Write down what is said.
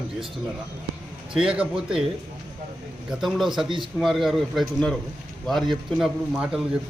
చేస్తున్నారా? చేయకపోతే గతంలో సతీష్ కుమార్ గారు ఎప్పుడైతే ఉన్నారో వారు చెప్తున్నప్పుడు మాటలు.